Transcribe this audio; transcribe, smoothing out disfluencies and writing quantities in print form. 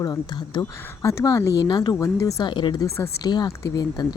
ಅಂತಹದ್ದು, ಅಥವಾ ಅಲ್ಲಿ ಏನಾದರೂ ಒಂದು ದಿವಸ 2 ದಿವಸ ಸ್ಟೇ ಆಗ್ತೀವಿ ಅಂತಂದರೆ.